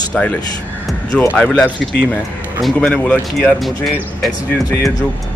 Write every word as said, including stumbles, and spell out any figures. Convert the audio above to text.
Stylish. जो ivy labs की team है, उनको मैंने बोला कि यार, मुझे ऐसी चीज़ें चाहिए जो।